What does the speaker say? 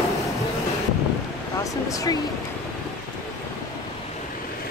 Crossing the street.